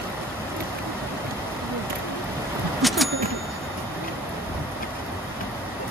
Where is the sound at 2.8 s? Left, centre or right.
Centre.